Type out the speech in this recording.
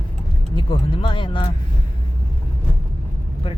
Нікого немає на.